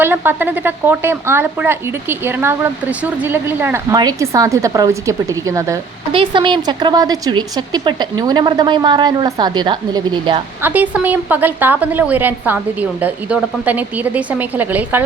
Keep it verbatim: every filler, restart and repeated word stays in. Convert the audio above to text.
കൊല്ലം, പത്തനംതിട്ട, കോട്ടയം, ആലപ്പുഴ, ഇടുക്കി, എറണാകുളം, തൃശൂർ ജില്ലകളിലാണ് മഴയ്ക്ക് സാധ്യത പ്രവചിക്കപ്പെട്ടിരിക്കുന്നത്. അതേസമയം ചക്രവാത ചുഴി ശക്തിപ്പെട്ട് ന്യൂനമർദ്ദമായി മാറാനുള്ള സാധ്യത നിലവിലില്ല. അതേസമയം പകൽ താപനില ഉയരാൻ സാധ്യതയുണ്ട്. ഇതോടൊപ്പം തന്നെ തീരദേശ മേഖലകളിൽ.